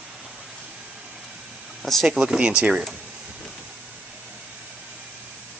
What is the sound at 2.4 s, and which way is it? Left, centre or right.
Speech, centre.